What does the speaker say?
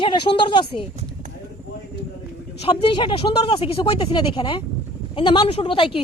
একটা সৌন্দর্য আছে, সব জিনিস একটা সৌন্দর্য আছে, কিছু কইতেছি না দেখে না। এন্দা মানুষ উঠবো তাই কি?